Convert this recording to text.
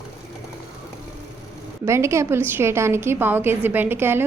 బెండకాయ పులుసు చేయడానికి పావు కేజీ బెండకాయలు,